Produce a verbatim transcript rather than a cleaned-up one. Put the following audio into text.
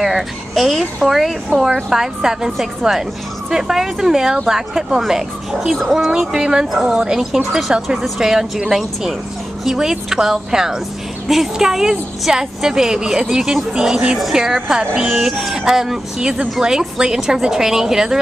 A four eight four five seven six one. Spitfire is a male black pit bull mix. He's only three months old and he came to the shelter as a stray on June nineteenth. He weighs twelve pounds. This guy is just a baby. As you can see, he's pure puppy. Um, he is a blank slate in terms of training. He doesn't